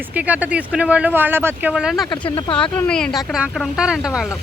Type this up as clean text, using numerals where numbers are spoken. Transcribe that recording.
ఇసుక గట్ట తీసుకునే వాళ్ళు, వాళ్ళ బతికే వాళ్ళు అంటే అక్కడ చిన్న పాకలు ఉన్నాయండి, అక్కడ ఉంటారంట వాళ్ళు.